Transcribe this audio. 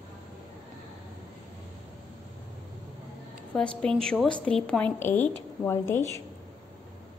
First pin shows 3.8 voltage.